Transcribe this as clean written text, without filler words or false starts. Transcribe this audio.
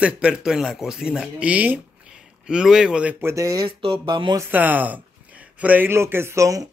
Experto en la cocina. Y luego, después de esto, vamos a freír lo que son.